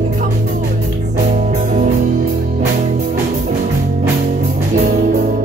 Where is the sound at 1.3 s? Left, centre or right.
Right.